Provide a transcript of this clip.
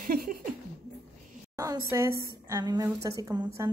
Entonces, a mí me gusta así como un sándwich.